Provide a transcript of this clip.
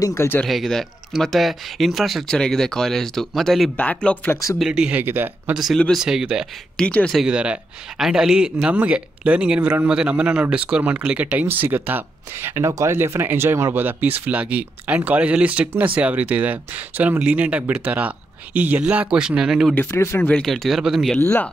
Culture ಹೇಗಿದೆ, ಮತ್ತು infrastructure ಹೇಗಿದೆ ಕಾಲೇಜ್ದು, ಮತ್ತು ಅಲ್ಲಿ ಬ್ಯಾಕ್ಲಾಗ್ ಫ್ಲೆಕ್ಸಿಬಿಲಿಟಿ ಹೇಗಿದೆ, ಮತ್ತು ಸಿಲೆಬಸ್ ಹೇಗಿದೆ, ಟೀಚರ್ಸ್ ಹೇಗಿದ್ದಾರೆ, ಆ್ಯಂಡ್ ಅಲ್ಲಿ ನಮಗೆ ಲರ್ನಿಂಗ್ ಎನ್ವಿರಾನ್ಮೆಂಟ್ ಮತ್ತು ನಮ್ಮನ್ನು ನಾವು ಡಿಸ್ಕವರ್ ಮಾಡ್ಕೊಳ್ಳಿಕ್ಕೆ ಟೈಮ್ ಸಿಗುತ್ತಾ, ಆ್ಯಂಡ್ ನಾವು ಕಾಲೇಜ್ ಲೈಫನ್ನು ಎಂಜಾಯ್ ಮಾಡ್ಬೋದಾ ಪೀಸ್ಫುಲ್ಲಾಗಿ, ಆ್ಯಂಡ್ ಕಾಲೇಜಲ್ಲಿ ಸ್ಟ್ರಿಕ್ಟ್ನೆಸ್ ಯಾವ ರೀತಿ ಇದೆ, ಸೊ ನಮ್ಮನ್ನು ಲೀನಿಯಂಟಾಗಿ ಬಿಡ್ತಾರಾ, ಈ ಎಲ್ಲ ಕ್ವಶನನ್ನು ನೀವು different different veil ಕೇಳ್ತಿದ್ದಾರೆ. ಬಟ್ ಅದನ್ನು ಎಲ್ಲ.